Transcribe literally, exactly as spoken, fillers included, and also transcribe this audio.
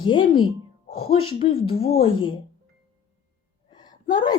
Ємі хоч би вдвоє. Наразі.